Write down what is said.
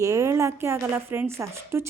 ಹೇಳೋಕ್ಕೆ ಆಗಲ್ಲ ಫ್ರೆಂಡ್ಸ್, ಅಷ್ಟು.